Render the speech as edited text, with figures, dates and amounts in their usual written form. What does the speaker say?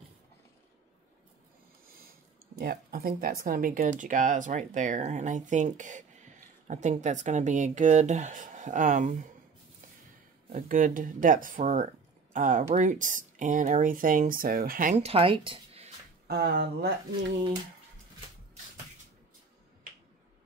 Yep, I think that's going to be good, you guys, right there. And I think that's going to be a good depth for roots and everything. So hang tight. Let me